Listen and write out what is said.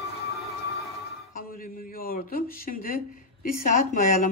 Hamurumu yoğurdum. Şimdi bir saat mayalama.